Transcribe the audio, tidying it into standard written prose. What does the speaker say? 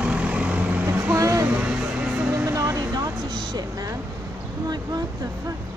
The Klans, this Illuminati Nazi shit, man. I'm like, what the fuck?